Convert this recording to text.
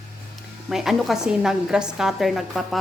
May ano kasi nag grass cutter.